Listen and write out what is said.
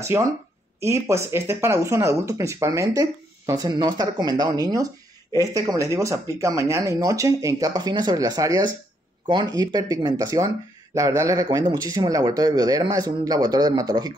Y pues este es para uso en adultos principalmente, entonces no está recomendado en niños. Este, como les digo, se aplica mañana y noche en capa fina sobre las áreas con hiperpigmentación. La verdad les recomiendo muchísimo el laboratorio de Bioderma, es un laboratorio dermatológico.